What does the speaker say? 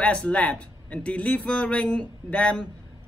U.S. lab and delivering them.